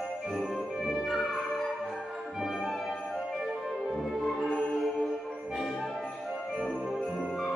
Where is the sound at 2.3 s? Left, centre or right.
Centre.